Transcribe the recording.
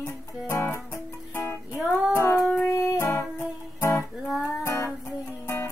You're really lovely.